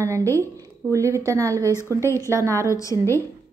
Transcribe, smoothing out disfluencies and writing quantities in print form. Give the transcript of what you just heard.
అండి. ఉల్లి విత్తనాలు వేసుకుంటే ఇట్లా నారు వచ్చింది.